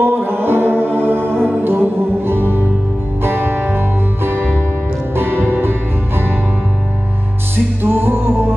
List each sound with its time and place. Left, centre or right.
0.0 s music: right
7.8 s music: right